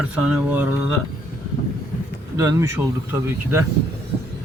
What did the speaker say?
Tane bu arada da dönmüş olduk tabii ki de.